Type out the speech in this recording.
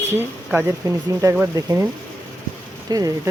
কাজের ফিনিশিংটা একবার দেখে নিন, ঠিক আছে। এটা।